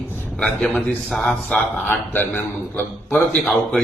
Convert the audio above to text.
राज्यामध्ये 6, 7, 8 दरम्यान मग परत एक अवकाळी.